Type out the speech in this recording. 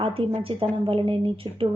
అతి మంచితనం వల్లనే నీ చుట్టూ.